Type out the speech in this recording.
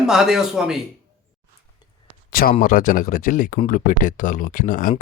ಮಹದೇವಸ್ವಾಮಿ. ಚಾಮರಾಜನಗರ ಜಿಲ್ಲೆ ಗುಂಡ್ಲುಪೇಟೆ ತಾಲೂಕಿನ.